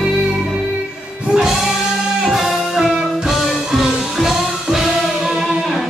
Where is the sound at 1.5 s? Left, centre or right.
Centre.